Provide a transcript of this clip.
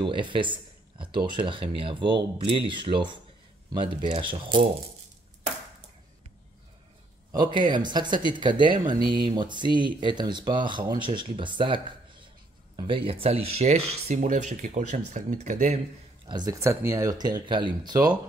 0, התור שלכם יעבור בלי לשלוף מטבע שחור. אוקיי, המשחק קצת התקדם, אני מוציא את המספר האחרון שיש לי בשק, ויצא לי 6. שימו לב שככל שהמשחק מתקדם, אז זה קצת נהיה יותר קל למצוא.